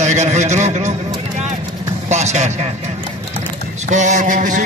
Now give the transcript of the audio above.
Second free throw. Basket. Score 56.